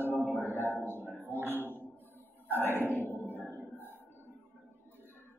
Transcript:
Van por allá con don Alfonso a ver qué podían llegar.